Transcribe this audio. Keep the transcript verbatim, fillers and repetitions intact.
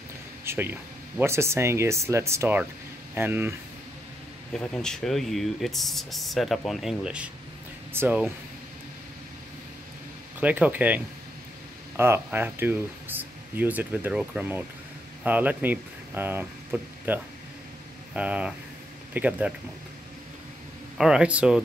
Show you what's it saying is let's start, and if I can show you, it's set up on English. So click OK. Ah, I have to use it with the Roku remote. Uh, let me uh, put the uh, pick up that remote. All right, so.